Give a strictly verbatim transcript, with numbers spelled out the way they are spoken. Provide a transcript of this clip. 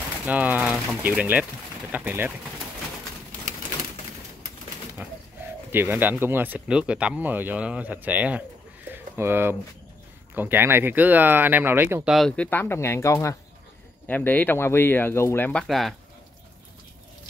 Nó không chịu đèn led, tắt đèn led đi. À, chiều rảnh rảnh cũng xịt nước rồi tắm rồi cho nó sạch sẽ. Ờ, còn trạng này thì cứ anh em nào lấy con tơ cứ tám trăm ngàn con ha. Em để ý trong a vi gù là em bắt ra.